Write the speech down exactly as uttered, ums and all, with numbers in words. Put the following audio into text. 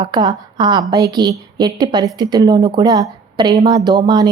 అక్క, ఆ అబ్బాయికి ఎట్టి పరిస్థితుల్లోనూ కూడా ప్రేమ దోమ అనే.